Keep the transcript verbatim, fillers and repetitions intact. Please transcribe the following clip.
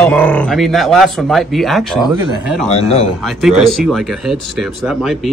I mean, that last one might be, actually, look at the head on that. I know. I think I see like a head stamp, so that might be.